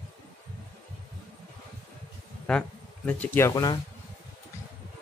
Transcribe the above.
Đó, nó chiếc giờ của nó.